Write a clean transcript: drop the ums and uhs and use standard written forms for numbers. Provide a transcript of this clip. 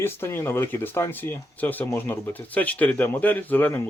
Відстані, на великій дистанції це все можна робити. Це 4D модель з зеленим.